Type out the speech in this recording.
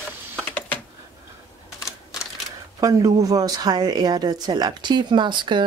Von Luvos Heilerde Zellaktivmaske.